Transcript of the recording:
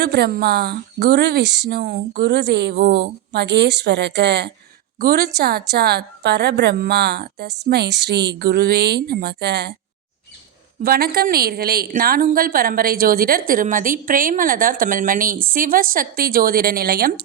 பிரம்மா குரு விஷ்ணு குரு தேவோ மகேஸ்வரக குரு சாட்சாத் பரபிரம்மா தஸ்மை ஸ்ரீ குருவே நமக. வணக்கம் நேயர்களே, நான் உங்கள் பரம்பரை ஜோதிடர் திருமதி பிரேமலதா தமிழ்மணி, சிவசக்தி ஜோதிட நிலையம்,